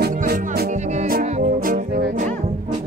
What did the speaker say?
तो कल्लू आपकी जगह फोटो खींच देगा क्या?